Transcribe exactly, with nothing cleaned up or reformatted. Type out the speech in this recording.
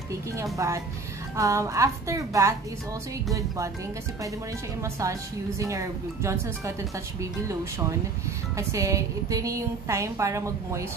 Taking a bath. Um, after bath is also a good bonding kasi pwede mo rin siya i-massage using your Johnson's Cotton Touch Baby Lotion. Kasi ito na yung time para mag-moisturize.